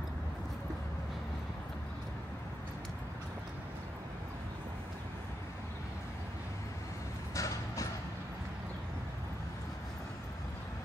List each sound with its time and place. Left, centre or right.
7.3 s music: left